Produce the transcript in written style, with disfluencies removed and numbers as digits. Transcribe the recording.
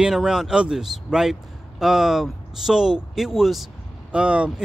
Being around others, right? So it was.